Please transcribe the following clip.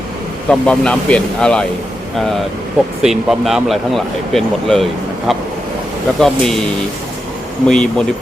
ซ่อมปั๊มน้ำเปลี่ยนอะไร พวกซีลปั๊มน้ำอะไรทั้งหลายเปลี่ยนหมดเลยนะครับ แล้วก็มี